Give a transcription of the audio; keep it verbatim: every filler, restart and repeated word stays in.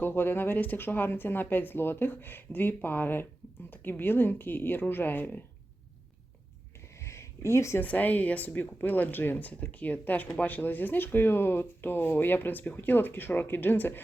Колготи на виріст, якщо гарна ціна, п'ять злотих, дві пари. Такі біленькі і рожеві. І в Сінсеї я собі купила джинси. Такі теж побачила зі знижкою, то я, в принципі, хотіла такі широкі джинси.